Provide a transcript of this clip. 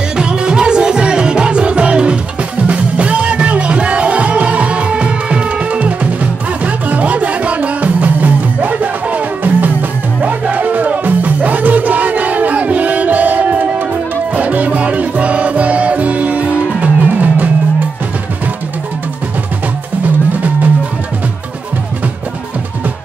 Àwọn tó sún sẹ́yìn, tó sún sẹ́yìn. Náwó náwó náwó wá. Àkàkà ó jẹ́ dọ́là. Ó jẹ́ pọ́ùn. Ó jẹ́ euro. Ó tún jẹ́ náírà nílé. Ẹni bá rí kó bẹ́ẹ̀ rí.